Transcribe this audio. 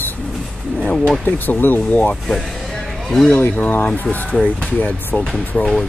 Yeah, walk takes a little walk, but really her arms were straight. She had full control.